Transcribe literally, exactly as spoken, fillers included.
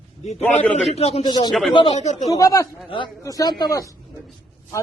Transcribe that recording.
थोडा दिला तरी. टाकून त्याच्यावर. तू का बस, तू का बस, तू शांत बस.